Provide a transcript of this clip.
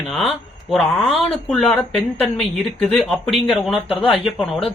ஒரு ஆணுக்குள்ளார பெண் தன்மை இருக்குது அப்படிங்கிற உணர்த்துறது ஐயப்பனோட.